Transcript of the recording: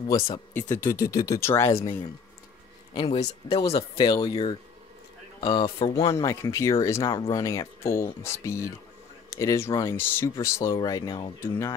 What's up? It's the Drazman. Anyways, that was a failure. For one, my computer is not running at full speed. It is running super slow right now.